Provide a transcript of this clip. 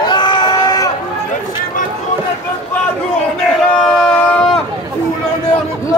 Même si Macron ne veut pas, nous on est là. Tout l'honneur.